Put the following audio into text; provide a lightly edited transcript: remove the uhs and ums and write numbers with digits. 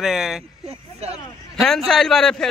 फेन से आइल बारे।